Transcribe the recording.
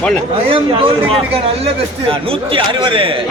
பயம் கோல்டு கிடைக்க நல்ல பெஸ்ட். 160.